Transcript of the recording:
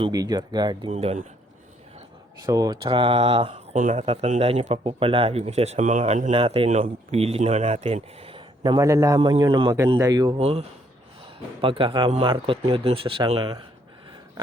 Video regarding doon. So, tsaka kung natatandaan nyo pa po pala yung isa sa mga ano natin, no, pili na natin, na malalaman nyo na maganda yung pagkakamarkot nyo dun sa sanga.